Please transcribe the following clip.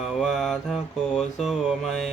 Vaḍḍhako so mayhaṃ.